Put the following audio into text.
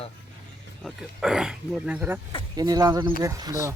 Okay, ಮೂರನೇ ಕರ. ಏನಿಲ್ಲ ಅಂದರೆ ನಿಮಗೆ ಒಂದು.